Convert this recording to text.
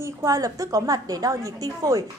Nhi khoa lập tức có mặt để đo nhịp tim phổi.